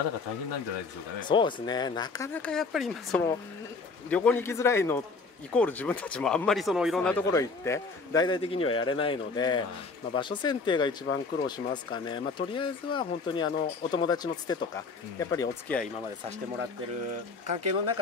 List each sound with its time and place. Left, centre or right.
1.2 s speech: centre
17.5 s speech: right